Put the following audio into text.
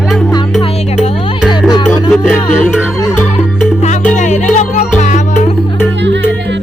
ลังถามไทยกันเลย กองคือแตกเดียวอยู่นะ ถามใหญ่ได้ลงก็ปลาบ่